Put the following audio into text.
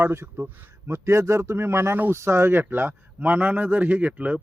वाढू शकतो. मग ते जर तुम्ही मनानं उत्साह घेतला, मनानं जर हे घेतलं.